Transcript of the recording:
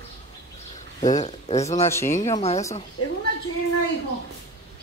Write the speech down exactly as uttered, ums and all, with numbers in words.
Es, es una chinga, ma, eso. Es una china, hijo.